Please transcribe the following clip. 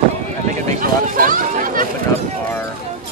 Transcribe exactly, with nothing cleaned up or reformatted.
I think it makes a lot of sense to open up our.